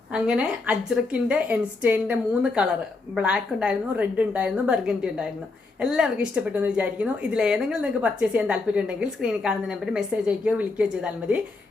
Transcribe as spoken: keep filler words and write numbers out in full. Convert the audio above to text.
അങ്ങനെ അജ്രക്കിന്റെ എൻസ്റ്റൈനിന്റെ മൂന്ന് colour, black ഉണ്ടായിരുന്നു, റെഡ് ഉണ്ടായിരുന്നു, ബർഗൻഡി ഉണ്ടായിരുന്നു. എല്ലാവർക്കും ഇഷ്ടപ്പെട്ടെന്ന് വിചാരിക്കുന്നു. ഇതിലേതെങ്കിലും നിങ്ങൾക്ക് പർച്ചേസ് ചെയ്യാൻ താല്പര്യമുണ്ടെങ്കിൽ സ്ക്രീനിൽ കാണുന്ന നമ്പറിൽ മെസ്സേജ് അയക്കുകയോ വിളിക്കുകയോ ചെയ്താൽ മതി.